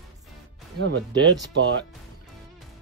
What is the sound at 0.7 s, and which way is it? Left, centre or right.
Speech, right.